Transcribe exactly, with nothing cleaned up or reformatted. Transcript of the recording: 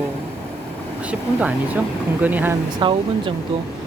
십 분도 아니죠. 근근히 한 사, 오 분 정도.